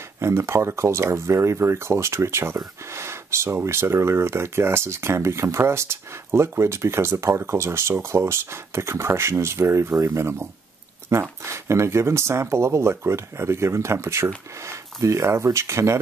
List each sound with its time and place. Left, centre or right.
0.2 s speech: right